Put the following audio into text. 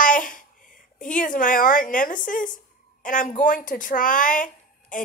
He is my art nemesis, and I'm going to try and